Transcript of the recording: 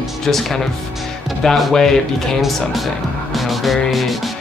Just kind of that way it became something, you know, very.